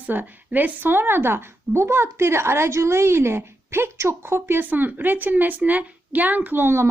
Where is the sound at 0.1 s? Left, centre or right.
Right.